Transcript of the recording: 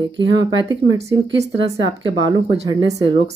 कि homeopathic medicine किस तरह से आपके बालों को झड़ने से रोक।